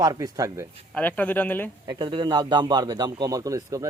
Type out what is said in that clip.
Per piece থাকবে। আর একটা দুটা নিলে? একটা দুটো দাম বাড়বে, দাম কমার কোনো স্কোপ নাই।